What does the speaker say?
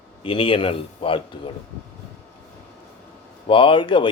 இனிய நல் வாழ்த்துகளும். வாழ்க.